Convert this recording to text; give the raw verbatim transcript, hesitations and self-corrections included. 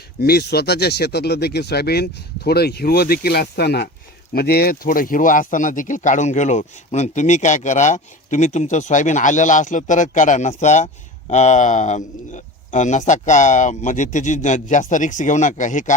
मी स्वतःच्या शेतातलं देखील सोयाबीन थोडं हिरवं देखील असताना, म्हणजे थोडं हिरवं असताना देखील काढून गेलो. म्हणून तुम्ही काय करा, तुम्ही तुमचं सोयाबीन आलेलं असलं तरच काढा, नसता अं, नसता का म्हणजे त्याची जास्त रिक्स घेऊ नका. हे का.